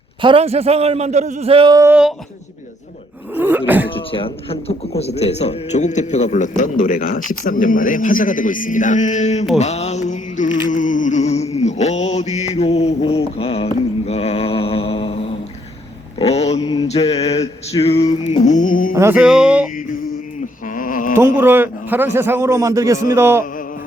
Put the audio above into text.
파란 세상을 만들어 주세요. 2011년 3월 민주노리에서 주최한 한 토크 콘서트에서 조국 대표가 불렀던 노래가 13년 만에 화제가 되고 있습니다. 마음들은 어디로 가는가? 언제쯤 안녕하세요. 우리는 동굴을 파란 세상으로 만들겠습니다.